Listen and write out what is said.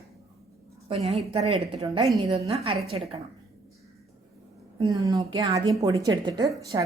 അപ്പോൾ ഞാൻ ഇത്ര എടുത്തിട്ടുണ്ട്. ഇനി ഇതൊന്ന് അരച്ചെടുക്കണം. ഒന്ന് നോക്കി ആദ്യം പൊടിച്ചെടുത്തിട്ട്.